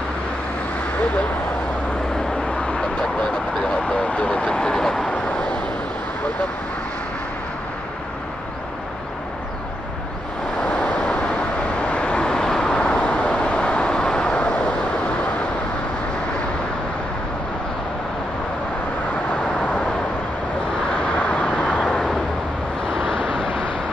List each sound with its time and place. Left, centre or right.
2.6 s vehicle: left
5.1 s a sound: left
10.7 s vehicle: left
12.7 s vehicle: left
21.2 s vehicle: left